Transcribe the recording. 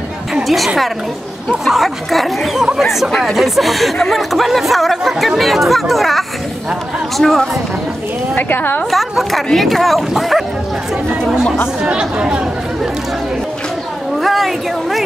عنديش carnet، نحب carnet من قبل الثورة فكرني دفعت وراح. شنو؟ هكا هاو؟ كان فكرني هكا هاو. وهاي.